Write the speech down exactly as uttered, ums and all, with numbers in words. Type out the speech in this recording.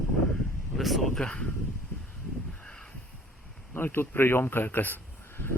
Високе. Ну і тут прийомка якась.